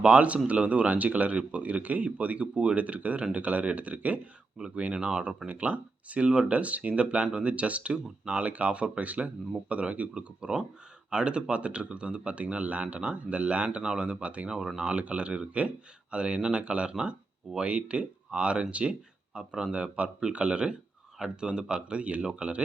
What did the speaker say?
பால்சமத்தில் வந்து ஒரு 5 கலர் இப்போ இருக்குது. இப்போதைக்கு பூ எடுத்திருக்கிறது 2 கலர் எடுத்திருக்கு. உங்களுக்கு வேணும்னா ஆர்டர் பண்ணிக்கலாம். சில்வர் டஸ்ட் இந்த பிளான்ட் வந்து ஜஸ்ட்டு நாளைக்கு ஆஃபர் ப்ரைஸில் 30 ரூபாய்க்கு கொடுக்க போகிறோம். அடுத்து பார்த்துட்டு இருக்கிறது வந்து பார்த்திங்கன்னா லேண்டனா. இந்த லேண்டனாவில் வந்து பார்த்திங்கன்னா ஒரு 4 கலர் இருக்குது. அதில் என்னென்ன கலர்னால் ஒயிட்டு, ஆரஞ்சு, அப்புறம் அந்த பர்பிள் கலரு, அடுத்து வந்து பார்க்குறது எல்லோ கலரு.